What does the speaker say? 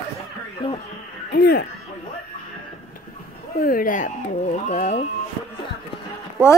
No. Yeah. Where'd that bull go? Well,